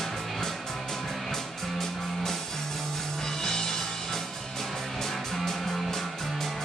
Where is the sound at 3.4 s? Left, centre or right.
Centre.